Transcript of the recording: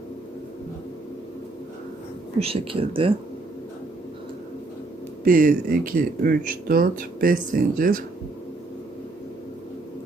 Bu şekilde 1 2 3 4 5 zincir.